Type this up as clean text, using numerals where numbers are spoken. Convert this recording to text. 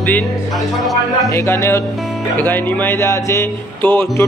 দিন এখানে এখানে নিমাইদা আছে। তো।